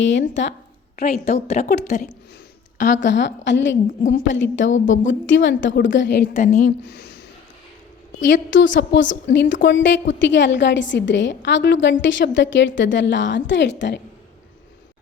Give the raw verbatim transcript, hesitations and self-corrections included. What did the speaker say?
ಅಂತ ರೈತ ಉತ್ತರ ಕೊಡ್ತಾರೆ. ಆಗ ಅಲ್ಲಿ ಗುಂಪಲ್ಲಿದ್ದ ಒಬ್ಬ ಬುದ್ಧಿವಂತ ಹುಡುಗ ಹೇಳ್ತಾನೆ, ಎತ್ತು ಸಪೋಸ್ ನಿಂತ್ಕೊಂಡೇ ಕುತ್ತಿಗೆ ಅಲುಗಾಡಿಸಿದರೆ ಆಗಲೂ ಗಂಟೆ ಶಬ್ದ ಕೇಳ್ತದಲ್ಲ ಅಂತ ಹೇಳ್ತಾರೆ.